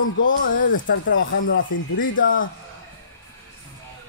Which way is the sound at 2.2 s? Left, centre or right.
Left.